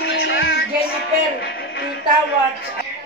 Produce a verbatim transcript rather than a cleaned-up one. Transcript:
Jennifer, Tita Watch.